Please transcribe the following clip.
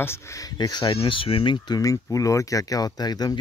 एक साइड में swimming pool और क्या क्या होता है एकदम।